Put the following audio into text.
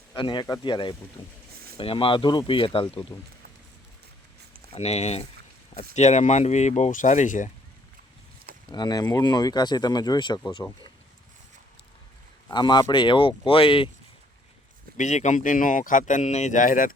અને એક અત્યારે આપ્યું હતું, તો એમાં અધૂરું પિયત હાલતું હતું. અને અત્યારે માંડવી બહુ સારી છે અને મૂળનો વિકાસ એ તમે જોઈ શકો છો. આમાં આપણે એવો કોઈ બીજી કંપનીનો ખાતરની જાહેરાત.